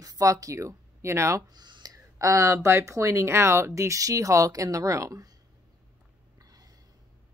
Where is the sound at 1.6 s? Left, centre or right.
Right.